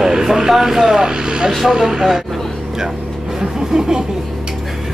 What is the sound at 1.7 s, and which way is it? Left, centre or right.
Vehicle, centre.